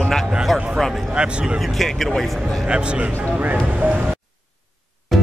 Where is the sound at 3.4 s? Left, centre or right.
Right.